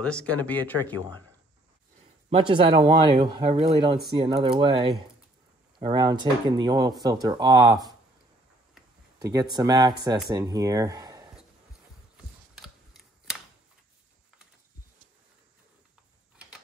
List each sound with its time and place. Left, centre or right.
0.0 s speech: centre
2.2 s speech: centre
12.5 s scissors: centre